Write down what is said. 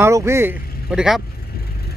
เอาลูกพี่สวัสดีครับ